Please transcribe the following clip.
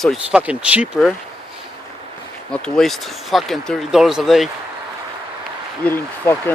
So it's fucking cheaper not to waste fucking $30 a day eating fucking.